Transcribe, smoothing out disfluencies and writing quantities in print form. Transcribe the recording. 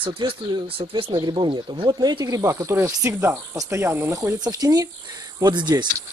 Соответственно, грибов нету. Вот на эти гриба, которые всегда, постоянно находятся в тени, вот здесь.